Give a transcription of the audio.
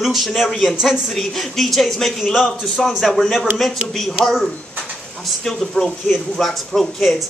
Revolutionary intensity, DJs making love to songs that were never meant to be heard. I'm still the bro kid who rocks pro kids.